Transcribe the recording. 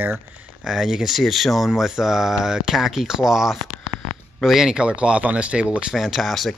And you can see it's shown with khaki cloth. Really any color cloth on this table looks fantastic.